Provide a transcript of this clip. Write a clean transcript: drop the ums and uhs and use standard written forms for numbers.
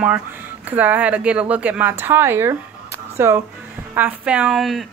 Because I had to get a look at my tire. So I found